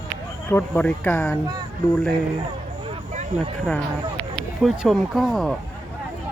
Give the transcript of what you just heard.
รถบริการดูแล นะครับ ผู้ชมก็